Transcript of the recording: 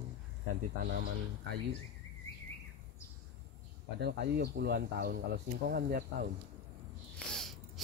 Ganti tanaman kayu. Padahal kayu ya puluhan tahun, kalau singkong kan tiap tahun.